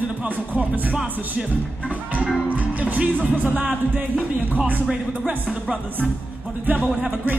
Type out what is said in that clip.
Upon some corporate sponsorship. If Jesus was alive today, he'd be incarcerated with the rest of the brothers. But the devil would have a great